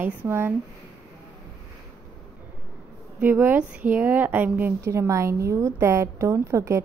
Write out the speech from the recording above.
Nice one. Viewers, here I'm going to remind you that don't forget